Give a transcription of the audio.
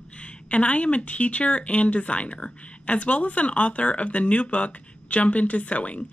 and I am a teacher and designer, as well as an author of the new book, Jump Into Sewing.